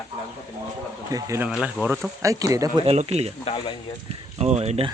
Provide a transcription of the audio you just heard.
এটা মেলা বড় তো। আই কি রে, এটা পড়ে এলো কি লিগা? ও এটা।